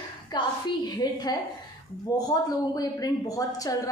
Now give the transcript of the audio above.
काफ़ी हिट है, बहुत लोगों को ये प्रिंट बहुत चल रहा।